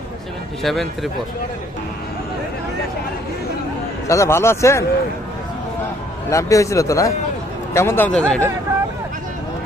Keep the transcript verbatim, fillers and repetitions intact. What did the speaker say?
Seven three four. চাচা, ভালো আছেন? লাম্পি হয়েছিল তো না? কেমন দাম চাইছেন এটা?